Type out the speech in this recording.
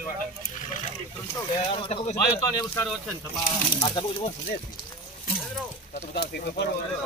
Vai o Toni a buscar o 80 pa... Ah, tampouco se pode encender, tío. Está botando aceite fora.